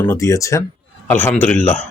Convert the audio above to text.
দিয়েছেন। আলহামদুলিল্লাহ।